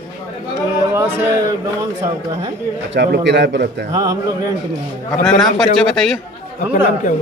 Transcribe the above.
ये आवास है डोमन साहब का है। अच्छा, आप लोग किराए पर रहते हैं? हाँ, हम लोग रेंट में हैं। अपना नाम परिचय बताइए। आपका नाम क्या हुआ?